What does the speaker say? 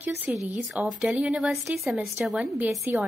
Series of Delhi University Semester 1 BSc.